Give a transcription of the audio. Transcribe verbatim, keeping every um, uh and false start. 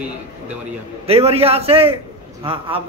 देवरिया। देवरिया से। हाँ, आप।